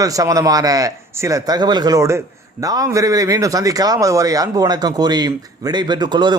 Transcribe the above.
சம்பந்தமான சில தகவல்களோடு நாம் விரைவில் மீண்டும் சந்திக்கலாம். அதுவரை அன்பு வணக்கம் கூறி விடை பெற்றுக் கொள்வது.